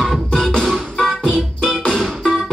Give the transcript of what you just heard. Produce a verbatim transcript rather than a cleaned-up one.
(no speech)